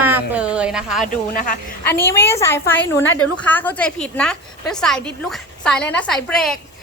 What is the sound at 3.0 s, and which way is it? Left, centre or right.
Speech, left.